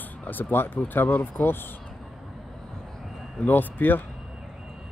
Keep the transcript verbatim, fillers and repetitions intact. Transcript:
That's the Blackpool Tower, of course. The North Pier.